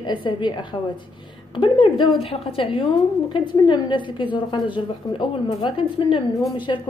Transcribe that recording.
الأسابيع. اخواتي، قبل ما نبداو هذه الحلقة تاع اليوم، كنتمنى من الناس اللي كيزوروا قناة جربحكم لأول مرة، كنتمنى منهم يشاركوا.